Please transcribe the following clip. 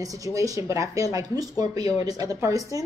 Situation, but I feel like you, Scorpio, or this other person.